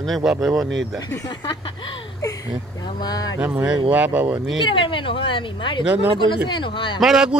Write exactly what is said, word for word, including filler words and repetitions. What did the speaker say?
No es guapa, es bonita. ¿Eh? Ya, Mario. Una mujer guapa, bonita. ¿Quieres verme enojada a mí, Mario? ¿Tú No, no, me conoces enojada? Maracuya.